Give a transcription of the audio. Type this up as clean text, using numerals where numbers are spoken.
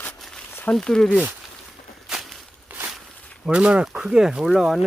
산두릅이 얼마나 크게 올라왔는지.